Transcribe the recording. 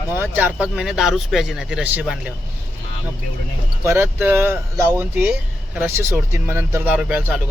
मग 4-5 महिने दारूच प्यायची नाही ती रस्सी बांधल्यावर. परत जाऊन ती रस्सी सोडतील, मग नंतर दारू प्यायला चालू.